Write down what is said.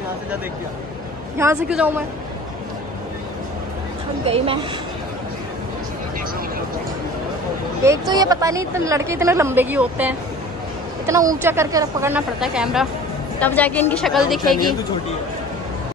यहाँ से जा देख के। यहाँ से क्यों जाऊँ मैं? थक गई मैं। एक तो ये पता नहीं इतने लड़के इतने लंबे क्यों होते हैं, इतना ऊंचा करके पकड़ना पड़ता है कैमरा, तब जाके इनकी शक्ल दिखेगी। तू छोटी है।